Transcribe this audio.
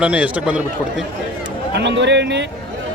ಎಷ್ಟಕ್ಕೆ ಬಂದ್ರೆ ಬಿಟ್ಕೊಡ್ತಿ? 11.5 ಎಣ್ಣೆ.